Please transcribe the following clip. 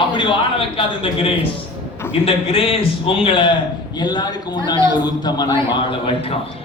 அப்படி வாழ வைக்காது இந்த கிரேஸ். இந்த கிரேஸ் உங்களை எல்லாருக்கும் முன்னாடி ஒரு உத்தமனாய் வாழ வைக்கும்.